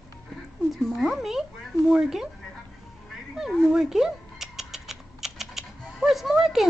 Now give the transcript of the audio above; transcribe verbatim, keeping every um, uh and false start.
It's Mommy. Morgan. Hi, Morgan. Where's Morgan?